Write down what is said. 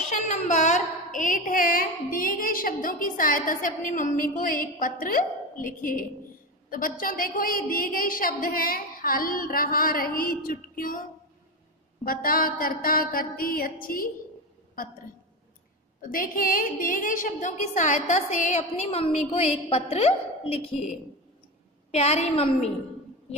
Question number 8 है, दिए गए शब्दों की सहायता से अपनी मम्मी को एक पत्र लिखिए। तो बच्चों देखो, ये दिए गए शब्द हैं हल, रहा, रही, चुटकियों, बता, करता, करती, अच्छी, पत्र। तो देखिए, दिए गए शब्दों की सहायता से अपनी मम्मी को एक पत्र लिखिए। प्यारी मम्मी।